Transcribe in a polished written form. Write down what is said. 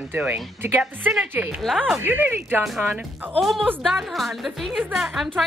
Doing to get the synergy. Love. You nearly done, hun. Almost done, hun. The thing is that I'm trying